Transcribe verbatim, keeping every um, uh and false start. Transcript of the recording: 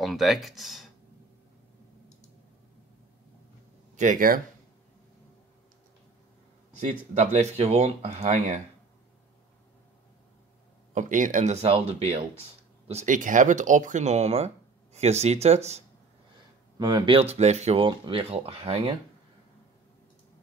Ontdekt. Kijk, hè. Ziet, dat blijft gewoon hangen. Op één en dezelfde beeld. Dus ik heb het opgenomen. Je ziet het. Maar mijn beeld blijft gewoon weer al hangen.